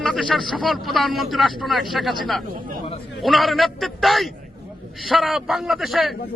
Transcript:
বাংলাদেশের সফল প্রধানমন্ত্রী রাষ্ট্রনায়ক শেখ হাসিনা, ওনার নেতৃত্বেই সারা বাংলাদেশে।